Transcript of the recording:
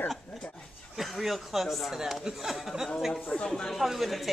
Get real close to them. Like, probably wouldn't have taken.